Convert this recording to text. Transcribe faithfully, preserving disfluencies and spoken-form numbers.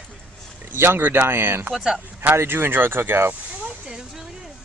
Younger Diane. What's up? How did you enjoy Cookout? I liked it. It was really good.